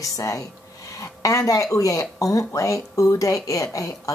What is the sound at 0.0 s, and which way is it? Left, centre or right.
Speech, left.